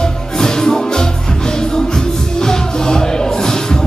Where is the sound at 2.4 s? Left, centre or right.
Centre.